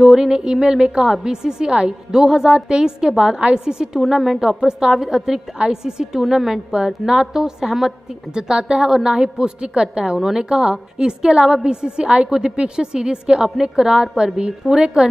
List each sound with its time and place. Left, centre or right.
0.0 s a woman's voice: centre
4.0 s speech: centre
4.4 s a woman's voice: centre
6.2 s a woman's voice: centre